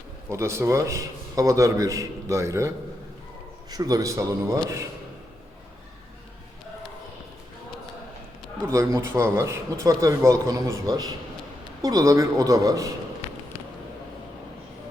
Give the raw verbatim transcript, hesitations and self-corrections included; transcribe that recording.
Odası var. Havadar bir daire. Şurada bir salonu var. Burada bir mutfağı var. Mutfakta bir balkonumuz var. Burada da bir oda var.